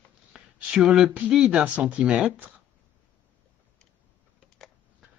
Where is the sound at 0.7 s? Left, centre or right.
Centre.